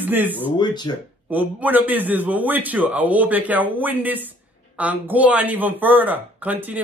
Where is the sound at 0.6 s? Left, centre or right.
Centre.